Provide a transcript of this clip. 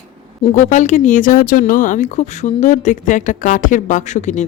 গোপালকে নিয়ে যাওয়ার জন্য আমি খুব সুন্দর দেখতে একটা কাঠের বাক্স কিনে।